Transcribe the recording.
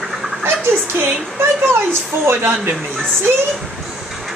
I'm just kidding. My body's forward under me, see?